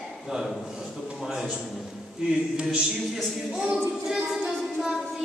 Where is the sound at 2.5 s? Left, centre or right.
Centre.